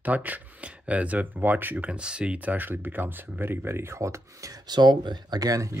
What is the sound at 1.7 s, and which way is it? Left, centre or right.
Speech, right.